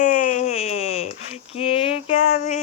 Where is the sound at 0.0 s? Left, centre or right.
Left.